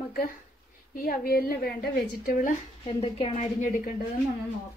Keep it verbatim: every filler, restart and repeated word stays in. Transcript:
നമുക്ക് ഈ അവിയലിന് വേണ്ട വെജിറ്റബിൾ എന്തൊക്കെയാണ് അരിഞ്ഞെടുക്കേണ്ടതെന്നൊന്ന് നോക്കാം.